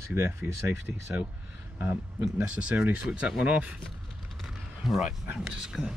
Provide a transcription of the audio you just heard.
There for your safety, so wouldn't necessarily switch that one off. All right, I'm just gonna